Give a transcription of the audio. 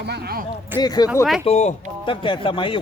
นี่คือคู่ศัตรูตั้งแต่สมัยอยู่